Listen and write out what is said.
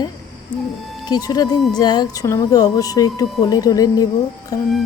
কিছুটা দিন যাক, সোনামাকে অবশ্যই একটু কোলে টোলে নেব, কারণ।